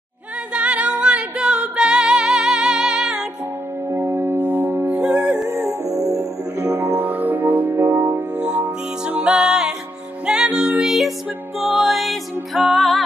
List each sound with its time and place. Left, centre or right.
0.5 s music: centre
3.9 s music: right
5.7 s music: left
6.7 s music: right; by 13.0 s centre